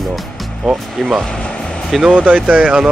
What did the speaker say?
の、今昨日だいたいあの。